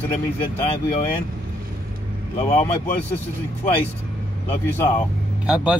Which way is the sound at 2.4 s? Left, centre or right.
Left.